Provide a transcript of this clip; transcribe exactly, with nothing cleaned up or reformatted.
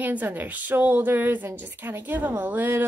Hands on their shoulders and just kind of give them a little.